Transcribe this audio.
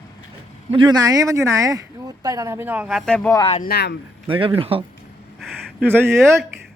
มันอยู่ไหนมันอยู่ไหน อยู่ใต้น้ำครับพี่น้องครับแต่บ่อน้ำ ไหนครับพี่น้อง อยู่ไสอีก